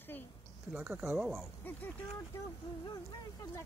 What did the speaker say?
Pilaka kawawał.